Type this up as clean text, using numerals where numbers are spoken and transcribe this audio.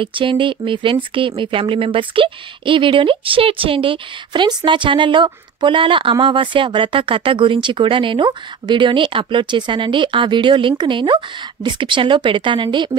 Like చేయండి, మీ ఫ్రెండ్స్కి మీ family మెంబర్స్కి ఈ వీడియోని షేర్ చేయండి. ఫ్రెండ్స్, నా ఛానల్లో పొలాల అమావాస్య వ్రత కథ గురించి కూడా నేను వీడియోని అప్లోడ్ చేశానండి. ఆ వీడియో లింక్ నేను డిస్క్రిప్షన్లో పెడతానండి.